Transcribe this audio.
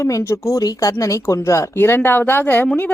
என்று கூறி கர்ணனை கொன்றார். இரண்டாவதாக முனிவர்